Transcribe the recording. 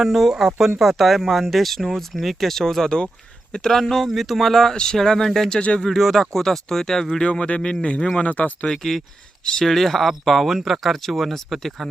मित्रांनो, आपण पाहताय माणदेश न्यूज, मी केशव जाधव. मित्रांनो, मी तुम्हाला शेळ्या मेंढ्यांचे जे व्हिडिओ दाखवत असतोय त्या व्हिडिओमध्ये मी नेहमी म्हणत असतोय की शेळी हा 52 प्रकारची वनस्पती खाणार.